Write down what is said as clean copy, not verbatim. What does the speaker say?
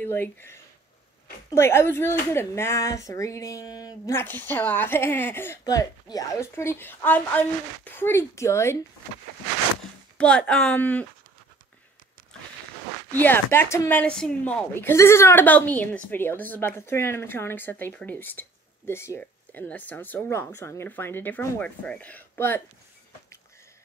Like I was really good at math, reading, not to show off, but yeah, I'm pretty good. But, yeah, back to Menacing Molly, because this is not about me in this video. This is about the three animatronics that they produced this year. And that sounds so wrong, so I'm going to find a different word for it. But